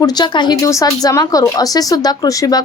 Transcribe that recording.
पुढच्या काही दिवसात जमा करू, असे सुद्धा कृषी विभाग.